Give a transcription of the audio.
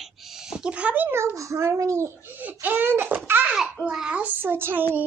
You probably know Harmony and Atlas, which I